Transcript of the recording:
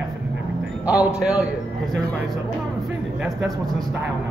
And everything. I'll tell you. Because everybody's like, oh, I'm offended. That's what's in style now.